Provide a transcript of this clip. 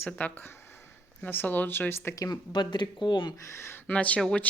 Це так насолоджуюсь таким бодряком, наче очі.